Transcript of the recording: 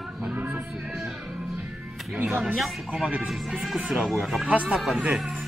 만든 소스거든요. 이거는요? 새콤하게 드신 쿠스쿠스라고 약간 파스타과인데.